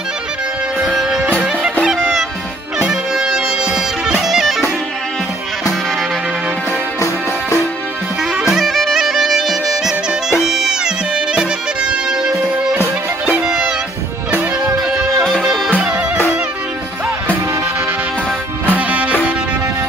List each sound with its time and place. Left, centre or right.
1.9 s music: centre
8.2 s music: centre
15.1 s music: centre
18.7 s music: right